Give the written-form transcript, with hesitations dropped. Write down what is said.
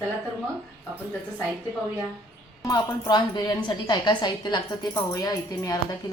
चला तर मग आपण त्याचं साहित्य पाहूया. मग आपण प्रॉन्स बिर्याणीसाठी काय काय साहित्य लागतं ते पाहूया. इथे मी अर्धा किलो.